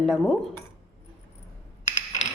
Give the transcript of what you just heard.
బెల్లము.